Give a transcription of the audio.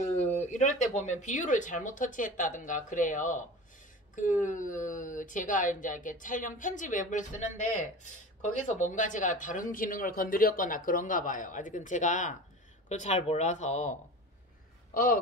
이럴 때 보면 비율을 잘못 터치했다든가 그래요. 제가 이제 이렇게 촬영 편집 앱을 쓰는데 거기서 뭔가 제가 다른 기능을 건드렸거나 그런가 봐요. 아직은 제가 그걸 잘 몰라서.